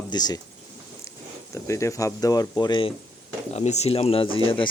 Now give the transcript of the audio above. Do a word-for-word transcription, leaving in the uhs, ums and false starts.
দিছে। তা পেটে ফাঁপ দেওয়ার পরে আমি ছিলাম না, জিয়াদ।